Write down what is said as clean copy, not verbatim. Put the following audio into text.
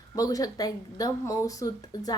बघू शकता एकदम मऊसूत.